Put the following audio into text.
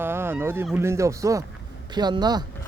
어디 물린 데 없어? 피 안 나?